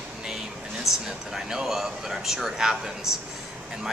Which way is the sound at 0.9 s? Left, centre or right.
Left.